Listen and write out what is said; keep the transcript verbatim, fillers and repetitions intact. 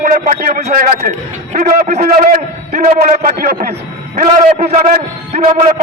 তৃণমূলের party office হয়ে গেছে। বিডিও অফিসে যাবেন, তৃণমূলের party office. Dealer office যাবেন, তৃণমূলের।